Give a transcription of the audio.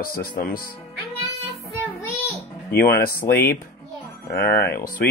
Systems. I'm gonna sleep. You want to sleep? Yeah. All right. Well, sweet.